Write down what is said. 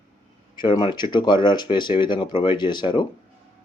చూడండి, మనకి చుట్టూ కారిడార్ స్పేస్ ఏ విధంగా ప్రొవైడ్ చేశారు.